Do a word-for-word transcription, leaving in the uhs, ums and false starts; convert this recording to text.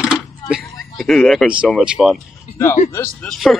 That was so much fun. No, this this.